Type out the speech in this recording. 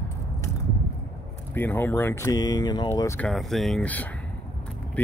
Being home run king and all those kind of things.